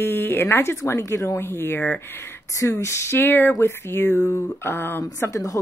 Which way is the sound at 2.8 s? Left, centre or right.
Left.